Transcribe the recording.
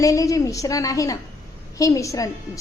जे मिश्रण आहे ना, हे मिश्रण.